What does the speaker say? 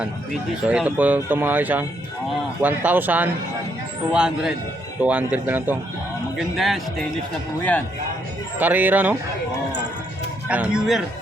May So ito po ito mga guys ha. Oo, 1,200 200. Na lang to. Oh, maganda yan, stainless na po yan. Karera, no? Oo. Ayan. Viewer.